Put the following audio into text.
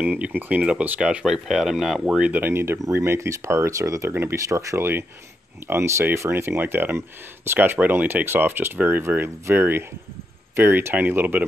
You can clean it up with a Scotchbrite pad. I'm not worried that I need to remake these parts or that they're going to be structurally unsafe or anything like that. The Scotchbrite only takes off just very, very, very, very tiny little bit of